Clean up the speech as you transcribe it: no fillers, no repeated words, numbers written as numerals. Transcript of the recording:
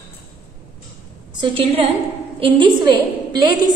So children, in this way, play this.